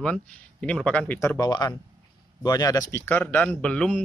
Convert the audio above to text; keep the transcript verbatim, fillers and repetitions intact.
Ini merupakan tweeter bawaan. Bawahnya ada speaker dan belum.